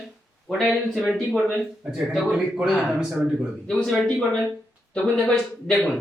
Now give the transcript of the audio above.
ওটাকে যখন 70 করবেন, আচ্ছা, এখানে ক্লিক করে আমি 70 করে দিই। যখন 70 করবেন তখন দেখুন।